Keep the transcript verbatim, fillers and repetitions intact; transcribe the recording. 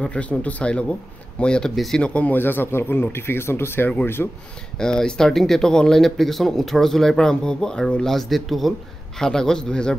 এডভাৰটাইজমেণ্টটো চাই ল'ব। মই ইয়াতে বেছি নকওঁ, মই জাষ্ট আপোনালোকক নটিফিকেশ্যনটো শ্বেয়াৰ কৰিছোঁ। Starting date of online application ওঠৰ জুলাইৰ পৰা আৰম্ভ হ'ব আৰু লাষ্ট ডেটটো হ'ল সাত আগষ্ট দুহেজাৰ।